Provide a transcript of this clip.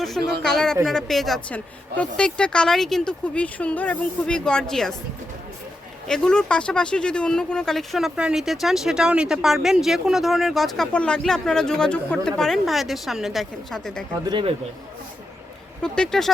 সুন্দর কালার আপনারা পেয়ে যাচ্ছেন। প্রত্যেকটা কালারই কিন্তু খুবই সুন্দর এবং খুবই গর্জিয়াস। এগুলোর পাশাপাশি যদি অন্য কোনো কালেকশন আপনারা নিতে চান, সেটাও নিতে পারবেন। যে কোনো ধরনের গজ কাপড় লাগলে আপনারা যোগাযোগ করতে পারেন ভাইদের সামনে। দেখেন, সাথে দেখেন। দুটোই বের করে। প্রত্যেকটার।